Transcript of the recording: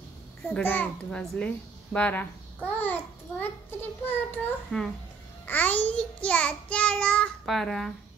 घड्याळात वाजले 12. 12. 12.